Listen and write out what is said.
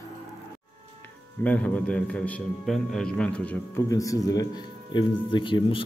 Merhaba değerli kardeşlerim, ben Ercüment Hoca. Bugün sizlere evinizdeki muska